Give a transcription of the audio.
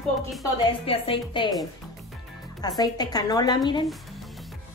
Un poquito de este aceite canola, miren.